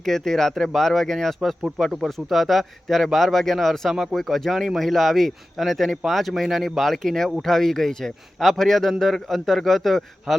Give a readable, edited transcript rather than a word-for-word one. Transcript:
કે તે રાત્રે 12 વાગ્યાની આસપાસ ફૂટપાથ ઉપર સૂતા હતા, ત્યારે 12 વાગ્યાના અરસામાં કોઈક અજાણી મહિલા આવી અને તેની 5 મહિનાની બાળકીને ઉઠાવી ગઈ છે. આ ફરિયાદ અંતર્ગત હાલ.